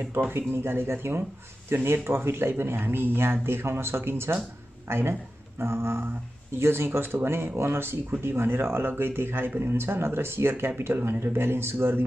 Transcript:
Profit निकालेका थियौँ, त्यो net प्रफिटलाई पनि हामी यहाँ देखाउन सकिन्छ, हैन। यो चाहिँ कस्तो भने ओनर्स इक्विटी भनेर अलग्गै देखाए पनि हुन्छ, नत्र सेयर क्यापिटल भनेर ब्यालेन्स गरिदिउँ।